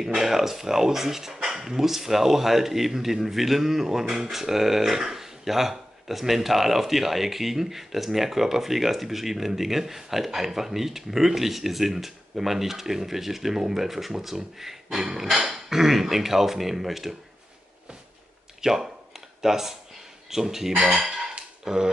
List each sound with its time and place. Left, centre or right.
0.0 s speech: centre
18.6 s a sound: centre
20.2 s speech: centre
20.9 s dishes: centre
21.6 s speech: centre